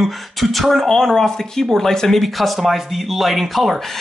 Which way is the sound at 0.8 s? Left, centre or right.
Centre.